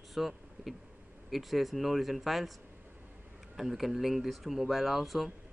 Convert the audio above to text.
So it says no recent files, and we can link this to mobile also.